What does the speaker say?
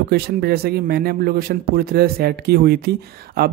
Location पर, जैसे कि मैंने अब लोकेशन पूरी तरह से सेट की हुई थी, आप।